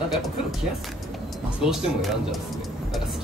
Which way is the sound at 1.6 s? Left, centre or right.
Centre.